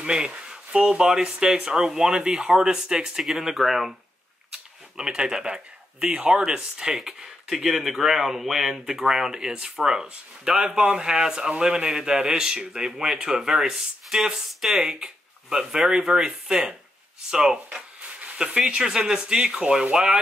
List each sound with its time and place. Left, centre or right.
0.0 s speech: centre
4.9 s speech: centre
17.3 s a sound: right
18.8 s speech: centre